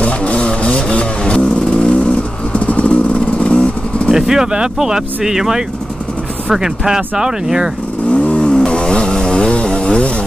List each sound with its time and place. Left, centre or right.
0.0 s vehicle: left
4.1 s speech: centre
8.1 s vehicle: left
8.4 s chainsaw: centre